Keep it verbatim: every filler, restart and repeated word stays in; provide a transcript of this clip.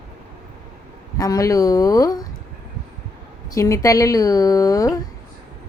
అమ్ములు, చిన్ని తల్లులు.